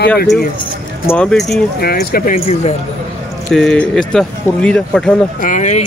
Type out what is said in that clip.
क्या आते हो? माँ बेटी है। हाँ, इसका 35,000। ते इसका उरली का पट्ठा का? हाँ।